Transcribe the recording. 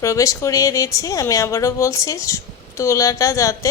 প্রবেশ করিয়ে দিচ্ছি। আমি আবারও বলছি, তুলাটা যাতে